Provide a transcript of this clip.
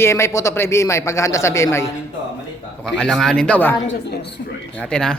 BMI po to, pre, BMI. Paghahanda sa BMI. Mukhang alanganin daw ah. Tingnan natin ha.